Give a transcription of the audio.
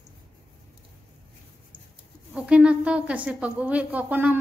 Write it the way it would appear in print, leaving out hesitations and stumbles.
Okay na to kasi pag uwi ko ako nang.